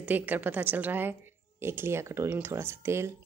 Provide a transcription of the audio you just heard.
देखकर पता चल रहा है। एक लिया कटोरी में थोड़ा सा तेल।